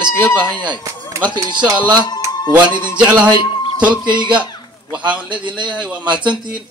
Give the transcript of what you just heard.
Iskaga baahan yahay. Marka insha Allah waan idin jeclahay tolkayga, waxaan idin leeyahay waa mahadsantihiin.